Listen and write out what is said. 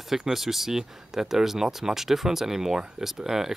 Thickness, you see that there is not much difference anymore,